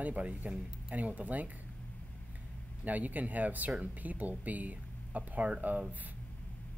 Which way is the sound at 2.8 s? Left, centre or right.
Right.